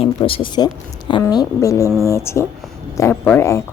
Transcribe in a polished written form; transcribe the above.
প্রসেসে আমি বেলে নিয়েছি। তারপর এখন।